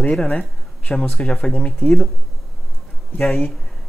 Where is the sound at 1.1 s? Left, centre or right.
Centre.